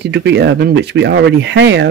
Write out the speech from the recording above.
degree oven, which we already have.